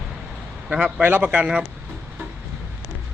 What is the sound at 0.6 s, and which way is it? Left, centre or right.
Speech, centre.